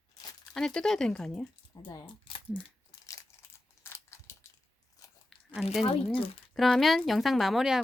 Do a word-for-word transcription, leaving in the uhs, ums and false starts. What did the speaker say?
안에 뜯어야 되는 거 아니에요? 맞아요. 안 되는군요. 가위죠. 그러면 영상 마무리하고.